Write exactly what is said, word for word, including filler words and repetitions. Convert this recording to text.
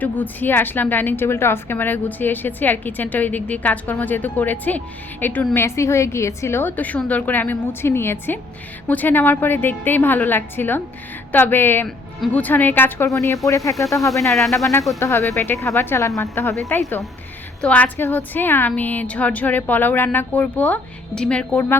গুছিয়ে আসলাম, ডাইনিং টেবিলটা অফ ক্যামেরায় গুছিয়ে এসেছি। আর কিচেনটা ওই দিক দিয়ে কাজকর্ম যেহেতু করেছি একটু মেসি হয়ে গিয়েছিল, তো সুন্দর করে আমি মুছে নিয়েছি। মুছে নেওয়ার পরে দেখতেই ভালো লাগছিল। তবে গুছানো এই কাজকর্ম নিয়ে পড়ে থাকলে তো হবে না, রান্নাবান্না করতে হবে, পেটে খাবার চালান মারতে হবে, তাই তো। তো আজকে হচ্ছে আমি ঝরঝরে পোলাও রান্না করব, ডিমের কোরমা।